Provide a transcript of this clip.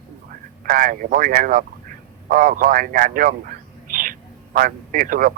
ท้ายก็บ่มีหยังหรอก ก็ขอให้ญาติโยมมีสุข